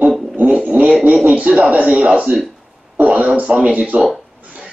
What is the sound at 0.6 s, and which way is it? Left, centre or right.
Speech, right.